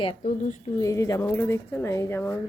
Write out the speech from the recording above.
এত দুষ্টু। এই যে জামাগুলো দেখছো না, এই জামাগুলো।